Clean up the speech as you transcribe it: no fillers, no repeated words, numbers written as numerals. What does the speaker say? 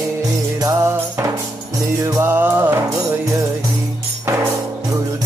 मेरा निर्वाह यही। गुरु।